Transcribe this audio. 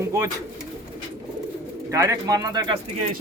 Pankaj direct মান্নাদার কাছ থেকে এই।